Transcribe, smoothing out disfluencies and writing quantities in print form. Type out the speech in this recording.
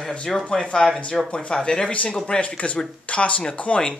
I have 0.5 and 0.5 at every single branch because we're tossing a coin.